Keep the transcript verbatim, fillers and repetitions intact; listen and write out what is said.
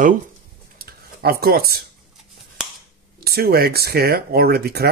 I've got two eggs here already cracked.